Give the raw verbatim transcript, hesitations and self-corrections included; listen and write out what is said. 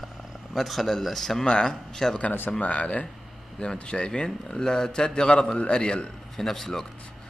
مدخل السماعة، شابك أنا السماعة عليه زي ما أنتم شايفين، تؤدي غرض الاريل في نفس الوقت.